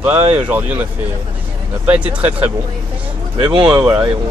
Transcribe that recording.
Et aujourd'hui on n'a pas été très très bon. Mais bon, voilà, et on